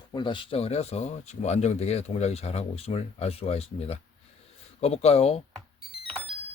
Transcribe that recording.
다 시작을 해서 지금 안정되게 동작이 잘하고 있음을 알 수가 있습니다. 꺼볼까요?